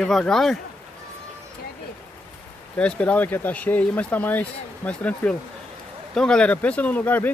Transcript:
Devagar. Até esperava que ia estar cheio aí, mas tá mais tranquilo. Então, galera, pensa num lugar bem